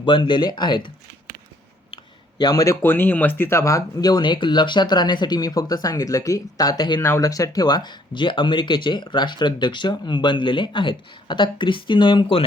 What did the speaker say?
बनलेले आहेत. यामध्ये कोणीही मस्तीचा भाग घेऊ नये. एक लक्षात राहण्यासाठी मी फक्त सांगितलं की तात्या हे नाव लक्षात ठेवा, जे अमेरिकेचे राष्ट्राध्यक्ष बनलेले आहेत. आता क्रिस्ती नोएम कोण?